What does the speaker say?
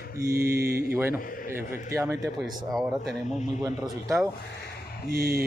Y bueno, efectivamente pues ahora tenemos muy buen resultado. Y